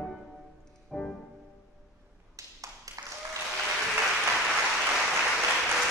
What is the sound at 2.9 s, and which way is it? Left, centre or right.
Applause, right.